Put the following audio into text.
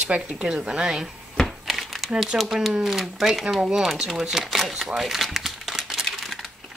Expected because of the name. Let's open bait number 1, see what it's like.